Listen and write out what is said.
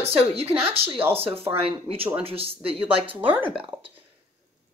So you can actually also find mutual interests that you'd like to learn about.